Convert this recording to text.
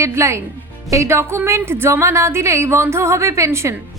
Deadline. এই document জমা না দিলেই বন্ধ হবে পেনশন।